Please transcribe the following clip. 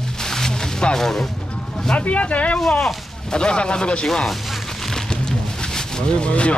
150咯。来边仔一个有无？啊，拄仔送我要阁想啊？是。